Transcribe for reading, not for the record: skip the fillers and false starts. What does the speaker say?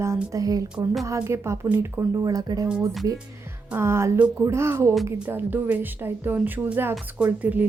ಅಂತ ಹೇಳ್ಕೊಂಡು ಹಾಗೆ ಪಾಪುನ ಇಟ್ಕೊಂಡು ಒಳಗಡೆ ಹೋದ್ವಿ. ಅಲ್ಲೂ ಕೂಡ ಹೋಗಿದ್ದು ಅದು ವೇಸ್ಟ್ ಆಯಿತು. ಅವ್ನು ಶೂಸೇ ಹಾಕ್ಸ್ಕೊಳ್ತಿರ್ಲಿಲ್ಲ.